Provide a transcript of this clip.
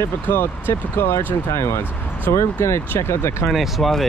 Typical Argentine ones. So we're gonna check out the carne suave.